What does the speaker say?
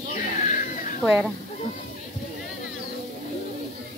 Fuera.